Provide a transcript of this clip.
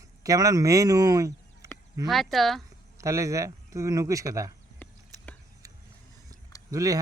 ক্যামেরার মেয়ে নুই। হয়তো। তাহলে যে তুই নুকিস কথা। জুলি।